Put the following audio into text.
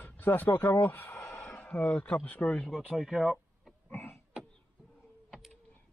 So that's got to come off. A couple of screws we've got to take out.